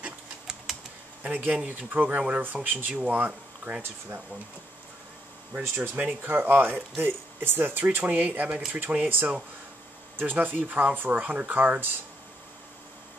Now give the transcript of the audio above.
And again, you can program whatever functions you want. Granted for that one. Register as many cards. It's the 328, Atmega 328, so there's enough EEPROM for 100 cards.